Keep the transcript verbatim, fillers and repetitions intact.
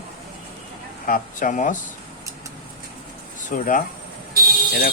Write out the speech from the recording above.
Half চামচ soda.